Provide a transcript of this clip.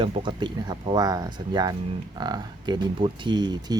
รื่องปกตินะครับ เพราะว่าสัญญาณ gain input ที่